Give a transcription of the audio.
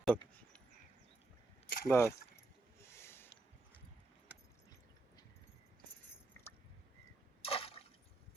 बस।